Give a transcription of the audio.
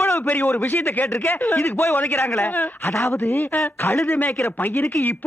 இவ்வளவு பெரிய ஒரு விஷயத்தை கேட்டிருக்க, இதுக்கு போய் உதைக்கிறாங்களே. அதாவது கழுது மேய்க்கிற பையனுக்கு இப்படி.